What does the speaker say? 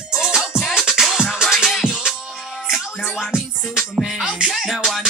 Okay. Now I mean you. Now I mean Superman. Okay. Now I